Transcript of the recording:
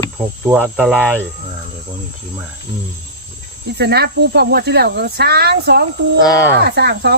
หกตัวอันตราย เรียกว่ามีที่มา ปริศนาปูพร้อมงวดที่แล้วก็ช้างสองตัว ช้างสอง